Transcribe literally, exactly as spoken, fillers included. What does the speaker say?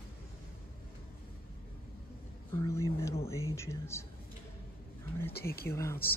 Early Middle Ages. I'm going to take you outside.